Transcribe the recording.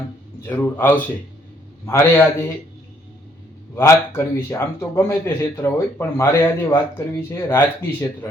જરૂર આવશે. મારે આજે વાત કરવી છે, આમ તો ગમે તે ક્ષેત્ર હોય, પણ મારે આજે વાત કરવી છે રાજકીય ક્ષેત્ર.